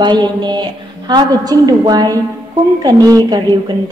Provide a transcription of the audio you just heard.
Ïaineh ha ka jingduwai kum kane ka riewkynthei.